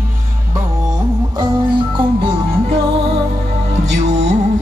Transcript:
Bầu ơi con đường đó dù.